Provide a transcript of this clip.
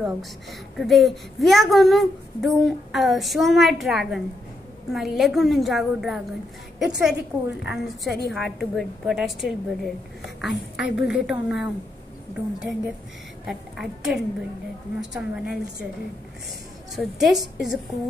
Vlogs. Today we are going to do show my dragon, my Lego Ninjago dragon. It's very cool and it's very hard to build, but I still build it, and I build it on my own. Don't think that I didn't build it, someone else did it. So this is a cool.